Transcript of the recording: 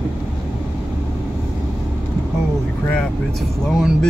Holy crap, it's flowing big.